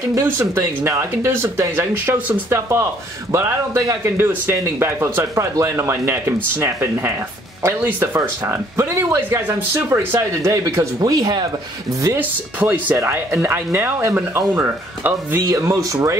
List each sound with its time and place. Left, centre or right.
0.1 s speech: right
4.0 s speech: right
10.5 s speech: right
12.2 s speech: right
15.4 s speech: right